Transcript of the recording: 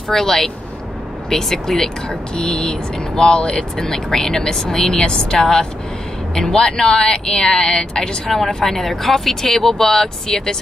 For like basically like car keys and wallets and like random miscellaneous stuff and whatnot. And I just kind of want to find another coffee table book to see if this